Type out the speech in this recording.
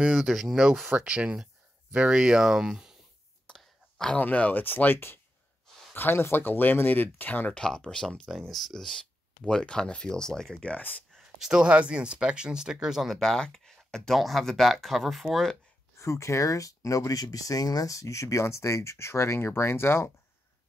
There's no friction. Very, I don't know. It's like kind of like a laminated countertop or something is what it kind of feels like, I guess. Still has the inspection stickers on the back. I don't have the back cover for it. Who cares? Nobody should be seeing this. You should be on stage shredding your brains out.